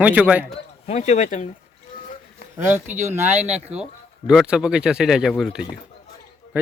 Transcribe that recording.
હું છું ભાઈ? હું છું ભાઈ તમને? રકી જેવું નાઈ નાખ્યો. 150 પગથિયા ચડ્યા ત્યાં પૂરું થઈ ગયું.